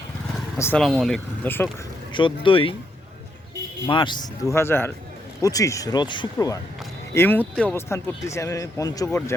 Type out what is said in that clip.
আসসালামু আলাইকুম দর্শক, 14ই মার্চ 2025 রোজ শুক্রবার এই মুহূর্তে অবস্থান করতেছি আমি পঞ্চগড়।